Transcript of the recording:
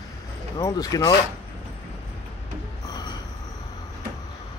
Ja, und das genau.